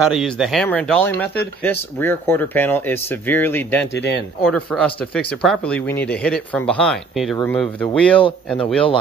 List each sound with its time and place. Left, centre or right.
0.0 s speech: centre
3.9 s speech: left
4.4 s speech: centre